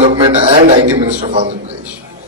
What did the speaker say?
Development and IT Minister of Andhra Pradesh.